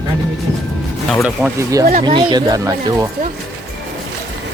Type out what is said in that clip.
આપણે પહોંચી ગયા મિની કેદારનાથ. જુઓ.